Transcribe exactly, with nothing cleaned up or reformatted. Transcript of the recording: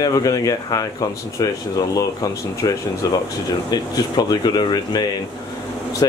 Never going to get high concentrations or low concentrations of oxygen. It's just probably going to remain, say,